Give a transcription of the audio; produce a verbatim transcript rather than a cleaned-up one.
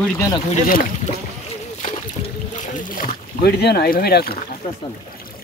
ঘুড়ি দিও না, ঘুড়ি দিও না, ঘুড়ি দিও না, এইভাবেই রাখো, আস্তে আস্তে।